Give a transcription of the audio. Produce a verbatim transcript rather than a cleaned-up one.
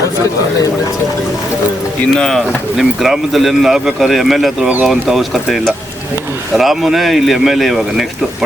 ಇನ್ನು ನಿಮ್ಮ ಗ್ರಾಮದಲ್ಲಿ ಏನು ಆಗ್ಬೇಕಾದ್ರೆ M L A ಹತ್ರ ಹೋಗೋವಂಥ ಅವಶ್ಯಕತೆ ಇಲ್ಲ. ರಾಮುನೇ ಇಲ್ಲಿ M L A ಇವಾಗ ನೆಕ್ಸ್ಟು.